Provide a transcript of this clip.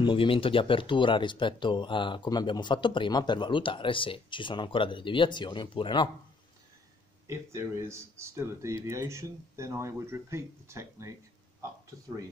Movimento di apertura rispetto a come abbiamo fatto prima per valutare se ci sono ancora delle deviazioni oppure no. If there is still a deviation, then I would repeat the technique up to three.